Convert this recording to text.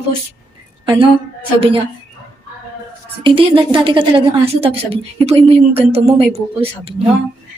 Tapos, ano, sabi niya, hindi, dati ka talagang aso. Tapos sabi niya, hipuin mo yung ganto mo, may bukol, sabi niya.